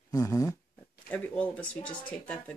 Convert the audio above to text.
All of us, we just take that for